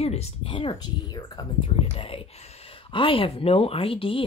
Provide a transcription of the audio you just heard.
Weirdest energy here coming through today. I have no idea.